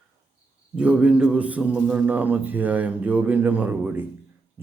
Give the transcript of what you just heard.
ജോബിന്റെ പുസ്തകം 12-ാം അധ്യായം. ജോബിന്റെ മറുപടി.